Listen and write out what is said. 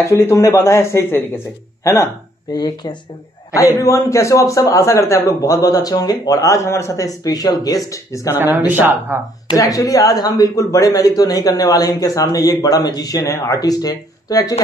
Actually तुमने बांधा है सही तरीके से, है ना? ये कैसे? हाय एवरीवन, कैसे हो आप सब? आशा करते हैं आप लोग बहुत बहुत अच्छे होंगे। और आज हमारे साथ है स्पेशल गेस्ट जिसका नाम है विशाल। हाँ, तो एक्चुअली आज हम बिल्कुल बड़े मैजिक तो नहीं करने वाले हैं इनके सामने, ये एक बड़ा मैजिशियन है, आर्टिस्ट है। तो एक्चुअली।